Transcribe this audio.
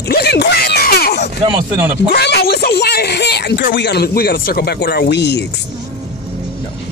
Look at Grandma! Grandma sitting on the Grandma with some white hair. Girl, we gotta circle back with our wigs. No.